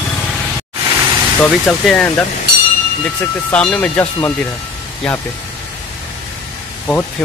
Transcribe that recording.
तो अभी चलते हैं अंदर। देख सकते हैं सामने में जस्ट मंदिर है, यहाँ पे बहुत।